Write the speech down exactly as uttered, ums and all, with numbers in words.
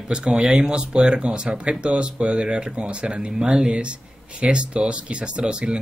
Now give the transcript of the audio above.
Pues como ya vimos, puede reconocer objetos, puede reconocer animales, gestos, quizás traducir.